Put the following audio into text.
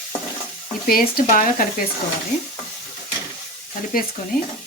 ఈ పేస్ట్ బాగా కలిపేసుకోవాలి. కలిపేసుకొని.